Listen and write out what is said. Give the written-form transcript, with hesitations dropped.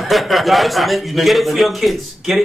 Guys, get it for your kids. Get it.